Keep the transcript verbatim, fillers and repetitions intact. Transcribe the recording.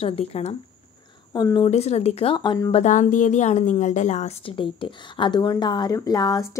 ശ്രദ്ധിക്കണം. ഒന്നുകൂടി ശ്രദ്ധിക്കുക, ഒൻപതാം തീയതിയാണ് നിങ്ങളുടെ ലാസ്റ്റ് ഡേറ്റ്. അതുകൊണ്ട് ആരും ലാസ്റ്റ്.